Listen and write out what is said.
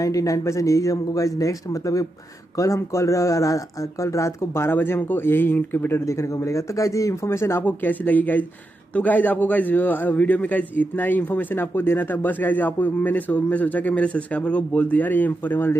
99% यही हमको guys next मतलब कल रात को 12 बजे हमको यही इंक्यूबेटर देखने को मिलेगा। तो गाइज ये इन्फॉर्मेशन आपको कैसी लगी गाइज? तो गाइज आपको गाइज वीडियो में गाइज इतना ही इन्फॉर्मेशन आपको देना था बस। गाइज आपको मैं सोचा कि मेरे सब्सक्राइबर को बोल दूँ यार ये M4A1।